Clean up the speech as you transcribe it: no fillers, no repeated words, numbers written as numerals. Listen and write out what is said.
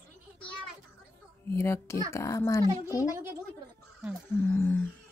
이렇게 가만히 있고.